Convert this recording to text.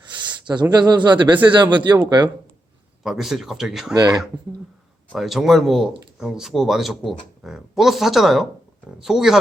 자, 정찬 선수한테 메시지 한번 띄워볼까요? 아, 메시지 갑자기. 네. 아, 정말 뭐 형 수고 많으셨고, 예, 보너스 샀잖아요. 예, 소고기.